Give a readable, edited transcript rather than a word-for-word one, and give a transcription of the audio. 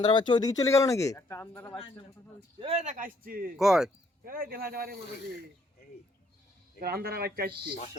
আন্ধারা বাচ্চা ওইদিকে চলে গেল নাকি? একটা আন্দারা বাচ্চা এই দেখ আসছে। কয়? এই দেখাতে পারি মতো আন্দারা বাচ্চা আসছে।